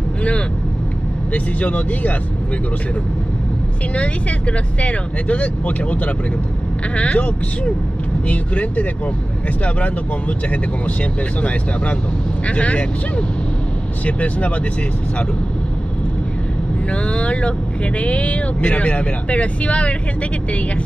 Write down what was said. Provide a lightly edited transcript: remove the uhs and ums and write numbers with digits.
No. Decir yo no digas, muy grosero. Si no dices grosero. Entonces, ok, otra pregunta. Ajá. Yo, en frente de, estoy hablando con mucha gente, como 100 personas estoy hablando. Yo diría, 100 personas va a decir salud. No lo creo. Mira, mira, mira. Pero sí va a haber gente que te diga.